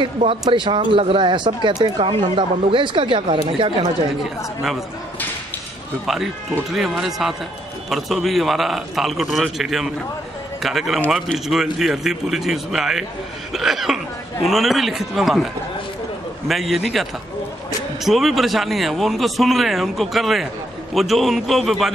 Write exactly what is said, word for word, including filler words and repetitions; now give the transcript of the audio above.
एक बहुत परेशान लग रहा है, सब कहते हैं काम धंधा बंद हो गया, इसका क्या कारण है, क्या कहना चाहेंगे? मैं बताऊँ, व्यापारी टोटली हमारे साथ है। परसों भी हमारा तालकटोरा स्टेडियम में कार्यक्रम हुआ, पीयूष गोयल जी, हरदीप पुरी जी उसमें आए, उन्होंने भी लिखित में मांगा है। मैं ये नहीं कहता, जो भी परेशानी है वो उनको सुन रहे हैं, उनको कर रहे हैं, वो जो उनको व्यापारी।